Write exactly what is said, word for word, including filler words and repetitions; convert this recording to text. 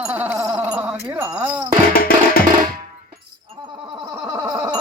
ವೀರ.